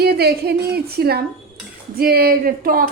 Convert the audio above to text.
দেখে নিয়েছিলাম যে টক।